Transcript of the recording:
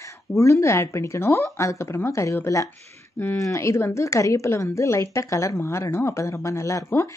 உளுந்து ஆட் பண்ணிக்கணும். அதுக்கப்புறமா கறிவேப்பிலை. இது வந்து கறிவேப்பிலை வந்து லைட்டாக கலர் மாறணும், அப்போ தான் ரொம்ப நல்லாயிருக்கும்.